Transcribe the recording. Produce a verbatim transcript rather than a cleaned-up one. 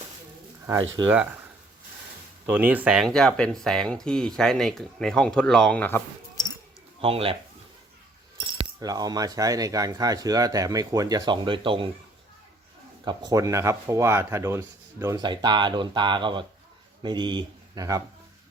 ฆ่าเชื้อ ตัวนี้แสงจะเป็นแสงที่ใช้ในในห้องทดลองนะครับ ห้องแลบ เราเอามาใช้ในการฆ่าเชื้อแต่ไม่ควรจะส่องโดยตรงกับคนนะครับ เพราะว่าถ้าโดนโดนสายตาโดนตาก็ไม่ดีนะครับ